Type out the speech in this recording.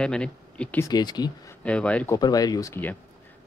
मैंने 21 गेज की wire, copper wire use की है।